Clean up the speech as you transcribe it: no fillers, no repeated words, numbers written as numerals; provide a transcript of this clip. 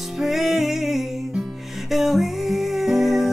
Spring, and we.